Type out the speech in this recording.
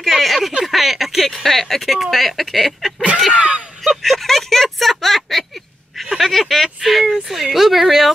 Okay, quiet, okay, quiet, okay, quiet, okay. I can't stop laughing. Okay. Seriously. Blooper reel.